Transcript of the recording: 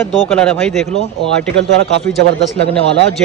दो कलर है भाई, देख लो। और आर्टिकल तो यार काफी जबरदस्त लगने वाला है।